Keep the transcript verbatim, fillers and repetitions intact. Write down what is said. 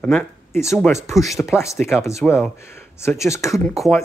And that it's almost pushed the plastic up as well. So it just couldn't quite